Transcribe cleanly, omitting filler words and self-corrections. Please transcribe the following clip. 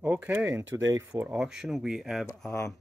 Okay, and today for auction we have a